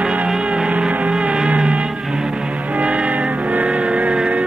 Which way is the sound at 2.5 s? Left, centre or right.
Right.